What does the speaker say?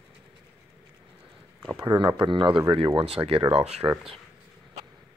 I'll put it up in another video once I get it all stripped.